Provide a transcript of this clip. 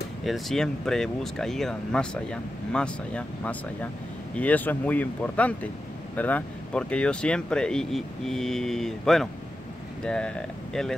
Él siempre busca ir más allá, más allá, más allá. Y eso es muy importante, ¿verdad? Porque yo siempre, y bueno, él